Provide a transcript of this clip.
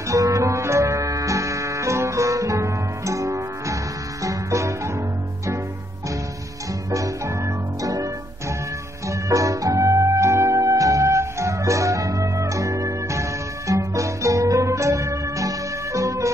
(no speech)